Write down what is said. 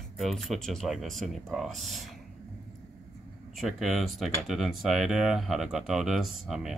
Build switches like this in the past. Trick is to get it inside there. How to gut out this. I may